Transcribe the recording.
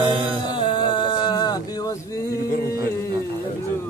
بوصفه.